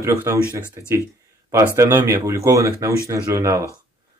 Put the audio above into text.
Трех научных статей по астрономии, опубликованных в научных журналах.